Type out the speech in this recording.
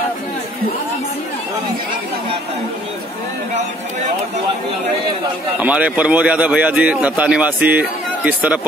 हमारे प्रमोद यादव भैया जी नत्ता निवासी इस तरफ।